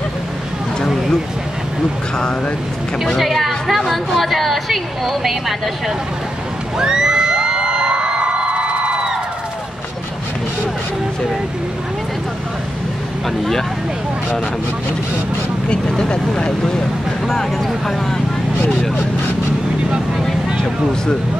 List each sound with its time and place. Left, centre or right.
3.2 s a woman's voice: centre
6.8 s music: centre
15.7 s speech: left
17.3 s speech: centre